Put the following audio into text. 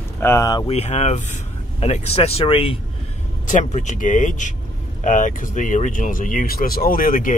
We have an accessory temperature gauge because the originals are useless. All the other